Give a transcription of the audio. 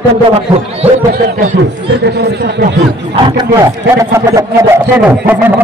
Tendangan pun lepaskan kaki kerjasama di sana kaki akan dia kadang mengajak ngajak seno.